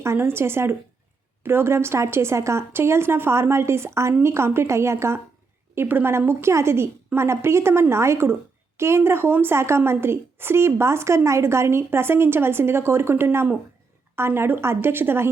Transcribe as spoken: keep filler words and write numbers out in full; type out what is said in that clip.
Announce చేశాడు. Programme start చేశాక చేయాల్సిన ఫార్మాలిటీస్ అన్నీ కంప్లీట్ అయ్యాక ఇప్పుడు మన ముఖ్య అతిథి, మన ప్రియతమ నాయకుడు, కేంద్ర హోంశాఖ మంత్రి శ్రీ భాస్కర్ నాయుడు గారిని ప్రసంగించవలసిందిగా కోరుకుంటున్నాము అన్నాడు అధ్యక్షత వహించిన.